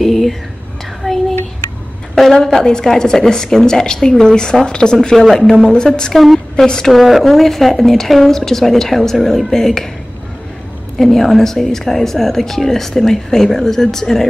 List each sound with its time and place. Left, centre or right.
0.0 s whispering: centre
1.0 s child singing: centre
2.4 s a woman's voice: centre
5.1 s speech: centre
5.7 s a woman's voice: left
6.1 s speech: centre
6.5 s a woman's voice: left
6.9 s speech: centre
11.0 s speech: centre